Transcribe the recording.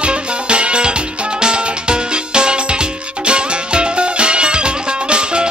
(no speech)